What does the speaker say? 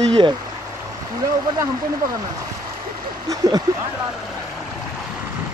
है। पूरा ऊपर से हमको नहीं पकड़ना।